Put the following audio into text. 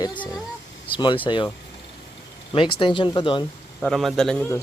Sa'yo. Small sa'yo. May extension pa doon para madala nyo doon.